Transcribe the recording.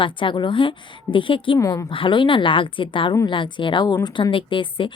বাচ্চাগুলো, হ্যাঁ, দেখে কি ভালোই না লাগছে, দারুণ লাগছে। এরাও অনুষ্ঠান দেখতে এসছে।